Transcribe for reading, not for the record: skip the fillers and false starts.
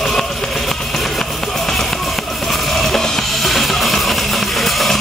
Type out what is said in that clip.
(no speech)